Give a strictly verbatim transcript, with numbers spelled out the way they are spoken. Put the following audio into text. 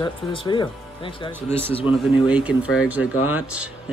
That for this video. Thanks, guys. So this is one of the new Aiken frags I got.